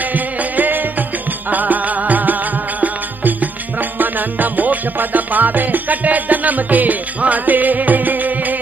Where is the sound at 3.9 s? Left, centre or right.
Right.